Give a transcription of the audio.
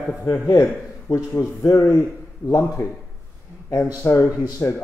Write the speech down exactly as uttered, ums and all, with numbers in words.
Of her head, which was very lumpy. And so he said,